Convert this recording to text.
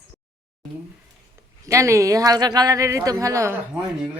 কেন, এই হালকা কালারেরই তো ভালো। হয়নি এগুলো।